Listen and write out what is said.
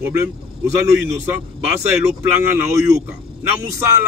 Problème, oza no innocent, basala elo planga na oyoka na mosala.